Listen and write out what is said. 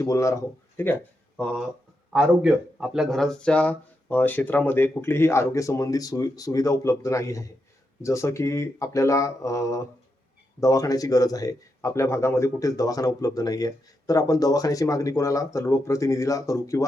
बोलणार आहोत. ठीक आहे. आरोग्य, आपल्या घराच्या क्षेत्रामध्ये कुठलीही आरोग्य संबंधित सुविधा उपलब्ध नाही आहे. जसं की आपल्याला दवाखान्याची गरज आहे, आपल्या भागामध्ये कुठेच दवाखाना उपलब्ध नाही आहे, तर आपण दवाखान्याची मागणी कोणाला, तर लोकप्रतिनिधीला करू किंवा.